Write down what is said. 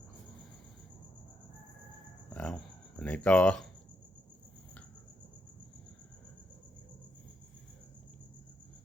เอาไปไหนต่อ